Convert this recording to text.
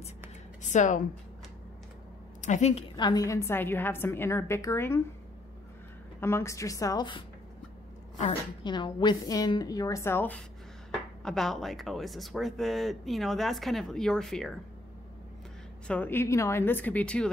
So I think on the inside you have some inner bickering amongst yourself, or, you know, within yourself about like, oh, is this worth it? You know, that's kind of your fear. So, you know, and this could be too,